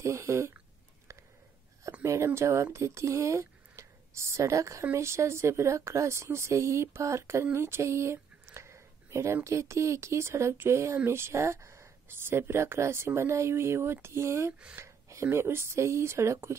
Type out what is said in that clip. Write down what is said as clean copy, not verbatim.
हैं? अब मैडम जवाब देती हैं, सड़क हमेशा ज़ेबरा क्रॉसिंग से ही पार करनी चाहिए। मैडम कहती है कि सड़क जो है हमेशा ज़ेबरा क्रॉसिंग बनाई हुई होती है, हमें उससे ही सड़क को।